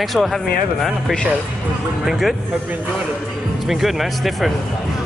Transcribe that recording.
Thanks for having me over, man. I appreciate it. Been good? Hope you enjoyed it. It's been good, man. It's different.